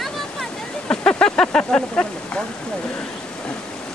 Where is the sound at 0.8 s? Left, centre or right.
Centre.